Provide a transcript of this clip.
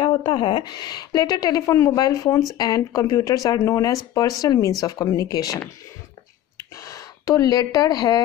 होता है? Letter, telephone, mobile phones and computers are known as personal means of communication. तो letter है,